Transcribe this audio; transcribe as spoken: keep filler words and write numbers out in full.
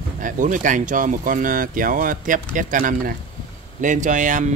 Đấy, bốn mươi cành cho một con kéo thép ét ca năm như này. Lên cho em.